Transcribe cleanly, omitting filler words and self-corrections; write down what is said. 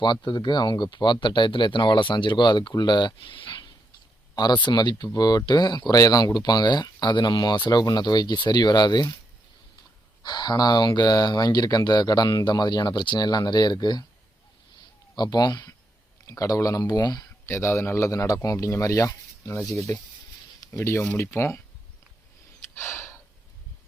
பார்த்ததுக்கு அவங்க பார்த்த டயத்தில் எத்தனை வாழை சாஞ்சிருக்கோ அதுக்குள்ள அரசு மதிப்பு போட்டு குறைய தான் கொடுப்பாங்க. அது நம்ம செலவு பண்ண தொகைக்கு சரி வராது. ஆனால் அவங்க வாங்கியிருக்க அந்த கடன் இந்த மாதிரியான பிரச்சனையெல்லாம் நிறைய இருக்குது. பார்ப்போம், கடவுளை நம்புவோம், ஏதாவது நல்லது நடக்கும் அப்படிங்கிற மாதிரியா நினச்சிக்கிட்டு வீடியோ முடிப்போம்.